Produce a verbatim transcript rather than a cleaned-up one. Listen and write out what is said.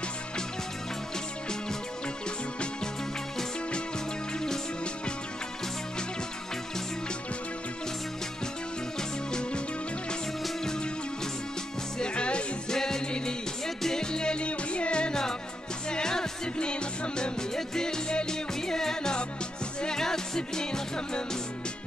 ساعة يزالي يا دلالي ويانا، ساعة تسيبني نخمم يا دلالي ويانا، ساعة تسيبني نخمم.